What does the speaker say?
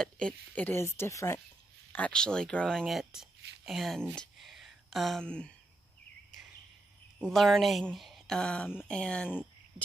It is different actually growing it and learning and